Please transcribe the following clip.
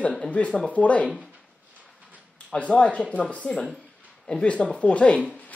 And verse number 14. Isaiah chapter number 7 and verse number 14.